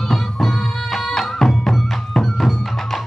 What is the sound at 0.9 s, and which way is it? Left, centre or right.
Music, centre.